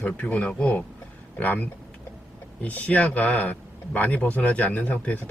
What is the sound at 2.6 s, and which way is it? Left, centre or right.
Speech, left.